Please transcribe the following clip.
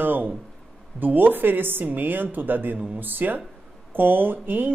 Do oferecimento da denúncia com